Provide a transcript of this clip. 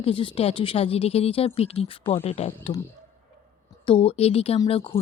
কিছু স্ট্যাচু সাজিয়ে রেখে দিয়েছে, আর পিকনিক স্পট এটা একদম। তো এদিকে আমরা ঘুরে।